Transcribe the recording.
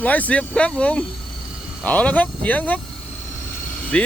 110ครับผม เอาละครับเถียงครับ